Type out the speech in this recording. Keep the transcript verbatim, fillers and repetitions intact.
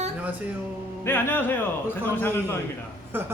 안녕하세요. 네, 안녕하세요. 홀카님. 세종시 한글방입니다.